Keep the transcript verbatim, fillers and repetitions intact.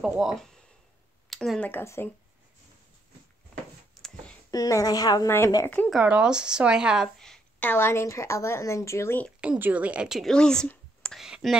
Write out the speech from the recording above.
Bowl. And then like a thing. And then I have my American Girl dolls. So I have Ella, I named her Ella, and then Julie and Julie. I have two Julies. And then